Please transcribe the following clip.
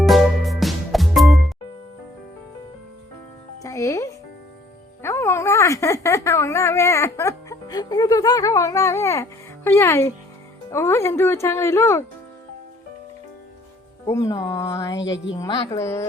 จ๊ะเอ๋ เอ้ามองหน้า มองหน้าแม่ ดูท่าเขามองหน้าแม่พ่อใหญ่ โอ้ยเอ็นดูจังเลยลูก อุ้มหน่อย อย่ายิงมากเล